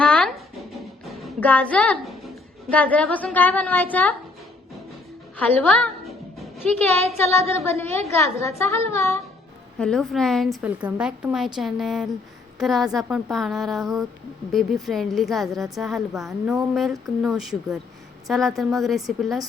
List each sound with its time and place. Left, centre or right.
0.0 s music: centre
2.7 s a woman's voice: centre
5.4 s music: centre
7.2 s a woman's voice: centre